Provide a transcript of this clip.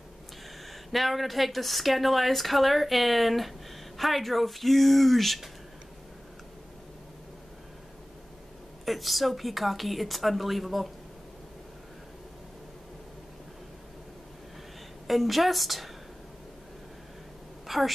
Now we're going to take the Scandaleyes color in Hydrofuge. It's so peacocky, it's unbelievable. And just partially.